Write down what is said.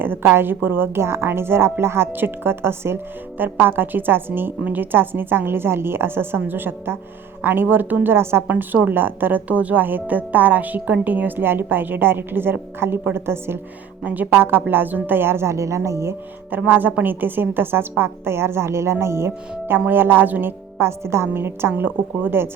काळजीपूर्वक घ्या आणि जर आपला हात चिटकत असेल तर पाकाची चाचणी म्हणजे चाचणी चांगली झाली असं समजू शकता. आणि वरतून जर असा आपण सोडला तर तो जो आहे तर तार अशी कंटिन्युअसली आली पाहिजे. डायरेक्टली जर खाली पडत असेल म्हणजे पाक आपला अजून तयार झालेला नाही आहे. तर माझा पण इथे सेम तसाच पाक तयार झालेला नाही आहे, त्यामुळे याला अजून एक 5 ते 10 मिनिट चांगलं उकळू द्यायचं.